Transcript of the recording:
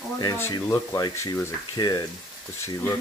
And she looked like she was a kid. She looked.